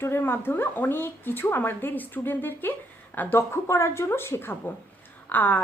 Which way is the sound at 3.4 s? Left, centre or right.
Left.